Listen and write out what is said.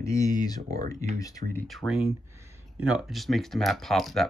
LEDs or use 3D terrain. You know, it just makes the map pop that